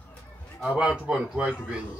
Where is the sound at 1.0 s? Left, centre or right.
Centre.